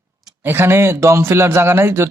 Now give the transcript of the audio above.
এখানে দম ফেলার জায়গা নাই।